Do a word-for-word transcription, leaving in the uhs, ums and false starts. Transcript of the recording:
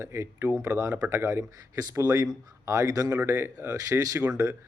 ഏറ്റവും പ്രധാനപ്പെട്ട കാര്യം. ഹിസ്ബുള്ളയും ആയുധങ്ങളുടെ ശേഷി കൊണ്ട്.